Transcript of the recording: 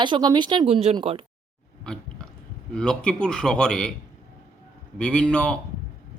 ও commissioner গুঞ্জন কর। আচ্ছা, লক্ষ্মীপুর শহরে বিভিন্ন।